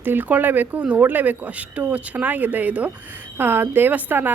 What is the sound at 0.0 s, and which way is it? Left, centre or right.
Speech, right.